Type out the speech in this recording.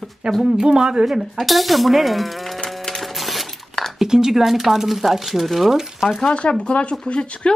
Ya bu mavi öyle mi? Arkadaşlar bu ne renk? İkinci güvenlik bandımızı da açıyoruz. Arkadaşlar bu kadar çok poşet çıkıyor.